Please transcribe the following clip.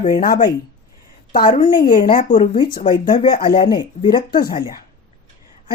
वेणाबाई तारुण्य येण्यापूर्वीच वैधव्य आल्याने विरक्त झाल्या.